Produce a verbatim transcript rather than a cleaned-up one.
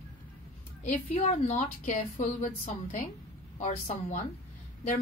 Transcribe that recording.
If you are not careful with something or someone, there